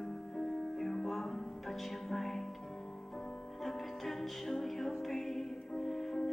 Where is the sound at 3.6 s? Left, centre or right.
Centre.